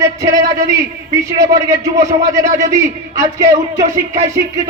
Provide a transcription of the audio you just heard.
ছেলেরা যদি, পিছড়ে বর্গের যুব সমাজেরা যদি আজকে উচ্চ শিক্ষায় শিক্ষিত।